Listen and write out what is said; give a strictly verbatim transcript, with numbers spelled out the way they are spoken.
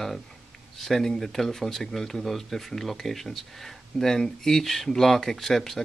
sending the telephone signal to those different locations. Then each block accepts a